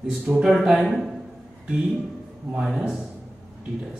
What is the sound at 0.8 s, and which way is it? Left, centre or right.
Speech, centre.